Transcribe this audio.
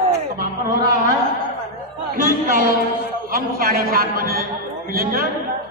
समापन हो रहा है। ठीक कल हम 7:30 बजे मिलेंगे।